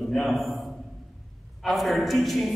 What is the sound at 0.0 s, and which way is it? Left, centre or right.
A man's voice, centre.